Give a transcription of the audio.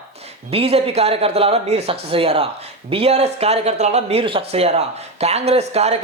BJP కార్యకర్తలారా మీరు success అయ్యారా? BRS కార్యకర్తలారా మీరు సక్సెస్ అయ్యారా? కాంగ్రెస్ కార్యకర్తలు.